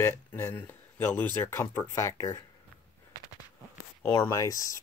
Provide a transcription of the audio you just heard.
Bit, and then they'll lose their comfort factor. Or my